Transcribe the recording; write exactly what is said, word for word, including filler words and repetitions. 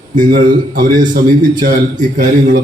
നിങ്ങൾ അവരെ സമീപിച്ചാൽ ഈ കാര്യങ്ങളൊക്കെ.